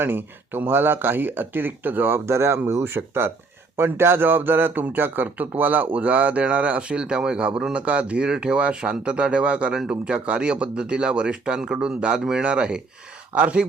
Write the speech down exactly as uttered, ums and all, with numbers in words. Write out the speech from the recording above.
आणि तुम्हाला काही अतिरिक्त जबाबदाऱ्या मिळू शकतात, पण त्या जबाबदाऱ्या तुमच्या कर्तृत्वाला उजाळा देणाऱ्या असतील. त्यामुळे घाबरू नका, धीर ठेवा, शांतता ठेवा, कारण तुमच्या कार्यपद्धतीला वरिष्ठांकडून दाद मिळणार आहे. आर्थिक.